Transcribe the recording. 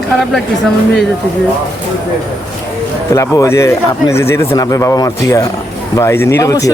খারাপ লাগতেছে, আমার মেয়ে যেতেছে। তাহলে আপু, ওই যে আপনি যে যেতেছেন আপনার বাবা মার থেকে বা এই যে নীরবের থেকে।